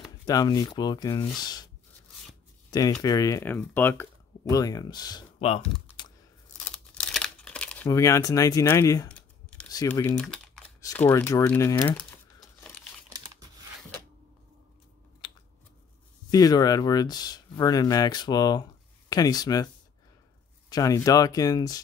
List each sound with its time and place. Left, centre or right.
0.2 s speech: centre
2.7 s speech: centre
5.9 s typing: centre
6.6 s crumpling: centre
9.7 s speech: centre
12.4 s crumpling: centre
13.1 s a sound: centre
16.3 s speech: centre
20.7 s speech: centre